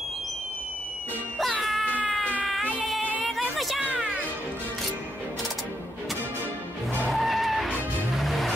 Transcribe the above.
わーいやいやいや、よいしょ。